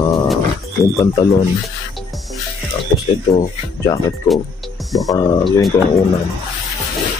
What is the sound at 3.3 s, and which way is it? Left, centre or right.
Speech, centre.